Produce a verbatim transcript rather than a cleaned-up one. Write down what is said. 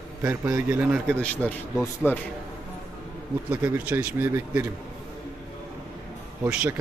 Perpa'ya gelen arkadaşlar, dostlar, mutlaka bir çay içmeye beklerim. Hoşça kalın.